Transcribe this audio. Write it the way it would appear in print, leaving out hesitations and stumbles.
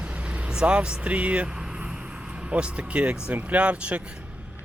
З Австрії. Ось такий екземплярчик.